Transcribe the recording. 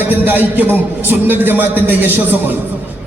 ഐക്യവും സുന്നത്ത് ജമാഅത്തിന്റെ യശസ്സുമാണ്.